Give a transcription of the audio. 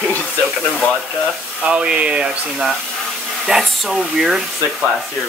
You soak it in vodka. Oh, yeah, I've seen that. That's so weird. It's a classier